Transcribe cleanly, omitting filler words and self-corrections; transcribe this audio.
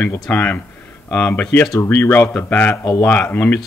Single time. But he has to reroute the bat a lot. And let me